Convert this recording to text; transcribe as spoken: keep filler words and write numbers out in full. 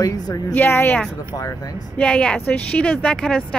Are usually Yeah, yeah. most of the fire things. Yeah, yeah. So she does that kind of stuff.